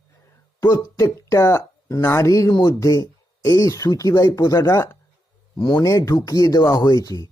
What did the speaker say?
প্রত্যেকটা নারীর মধ্যে এই শুচিবাই প্রথাটা মনে ঢুকিয়ে দেওয়া হয়েছে।